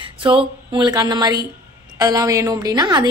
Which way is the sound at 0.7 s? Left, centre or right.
Centre.